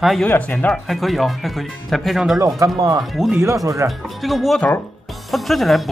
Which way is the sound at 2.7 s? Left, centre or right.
Right.